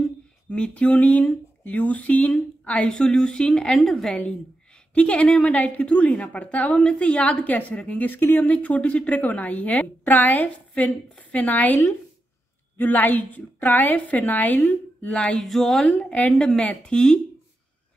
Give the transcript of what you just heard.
Methionine, leucine, isoleucine and valine. ठीक है, इन्हें हमें डाइट के थ्रू लेना पड़ता है। अब हम इसे याद कैसे रखेंगे, इसके लिए हमने एक छोटी सी ट्रिक बनाई है। ट्राईफेनाइल लाइजोल एंड मैथी।